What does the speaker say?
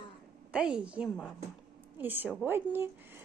Та її мама. І сьогодні.